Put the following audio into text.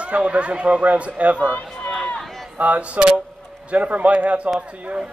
Television programs ever. So, Jennifer, my hat's off to you.